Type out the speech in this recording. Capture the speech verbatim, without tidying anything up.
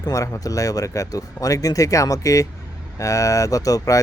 রহমতুল্লাহ বারাকাতু। অনেকদিন থেকে আমাকে গত প্রায়।